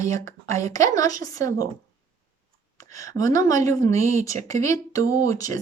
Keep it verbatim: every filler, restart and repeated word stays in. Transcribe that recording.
Як, а яке наше село? Воно мальовниче, квітуче,